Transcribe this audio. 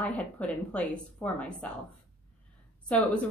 I had put in place for myself. So it was a